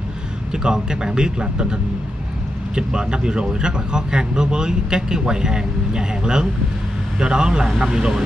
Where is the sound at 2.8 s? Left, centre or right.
Right.